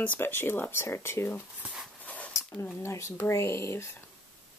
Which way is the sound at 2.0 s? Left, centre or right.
Left.